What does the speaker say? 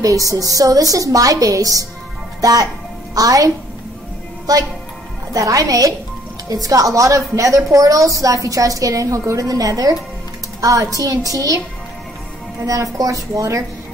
Bases. So this is my base that I made. It's got a lot of nether portals so that if he tries to get in, he'll go to the nether. TNT, and then of course water.